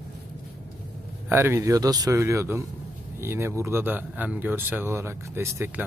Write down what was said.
Her videoda söylüyordum. Yine burada da hem görsel olarak desteklen.